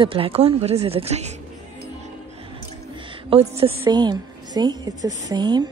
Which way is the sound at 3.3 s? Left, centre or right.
Centre.